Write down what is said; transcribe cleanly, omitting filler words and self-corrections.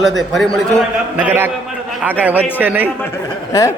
તે ફરી મળીશું, નકર આ કાંઈ વધશે નહીં. હે.